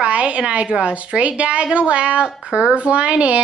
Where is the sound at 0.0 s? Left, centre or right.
Right.